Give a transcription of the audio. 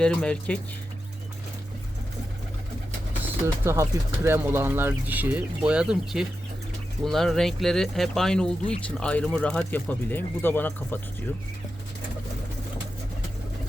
Erkek. Sırtı hafif krem olanlar dişi. Boyadım ki bunların renkleri hep aynı olduğu için ayrımı rahat yapabileyim. Bu da bana kafa tutuyor.